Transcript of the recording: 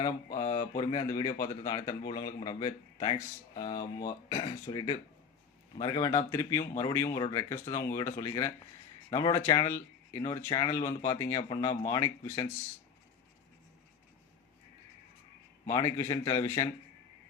நேரம் பொறுமையாக அந்த வீடியோ பார்த்துட்டு தான் அனைத்து அன்பு உள்ளவங்களுக்கும் ரொம்ப thanks சொல்லிட்டு மறக்க வேண்டாம். திருப்பியும் மறுபடியும் ஒரு ரெக்வஸ்ட்டு தான் உங்கள்கிட்ட சொல்லிக்கிறேன். நம்மளோட சேனல், இன்னொரு சேனல் வந்து பார்த்தீங்க அப்படின்னா மாணிக் vision television.